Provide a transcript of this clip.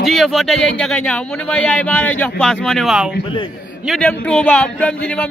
Jigéen foo dajee njaga ñaaw mu ni ma yaay maa lay jox paas, ma ne waaw. Ñu dem Touba, doom ji ni ma.